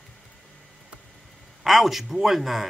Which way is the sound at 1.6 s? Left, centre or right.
Centre.